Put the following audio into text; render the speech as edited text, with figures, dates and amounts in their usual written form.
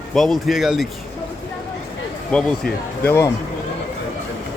Bubble Tea'ye geldik. Bubble Tea. Devam.